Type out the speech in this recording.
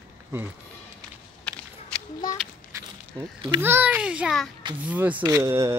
Verja. V.